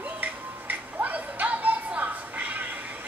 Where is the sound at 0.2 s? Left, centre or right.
Right.